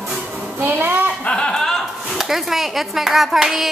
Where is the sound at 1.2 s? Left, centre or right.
Centre.